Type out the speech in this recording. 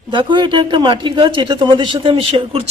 দেখো, এটা একটা মাটির গাছ, এটা তোমাদের সাথে আমি শেয়ার করছি।